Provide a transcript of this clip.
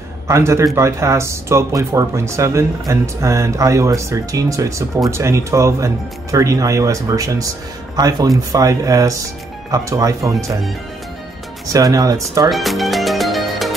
Untethered Bypass 12.4.7 and iOS 13, so it supports any 12 and 13 iOS versions, iPhone 5S up to iPhone 10. So now let's start.